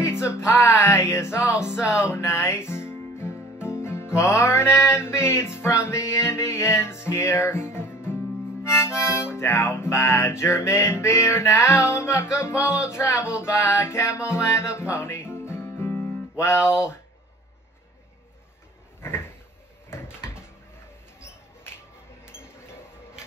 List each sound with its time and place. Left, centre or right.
0.0 s music: left
8.6 s harmonica: left
9.2 s music: left
13.0 s music: left
18.9 s a sound: left
22.2 s a sound: left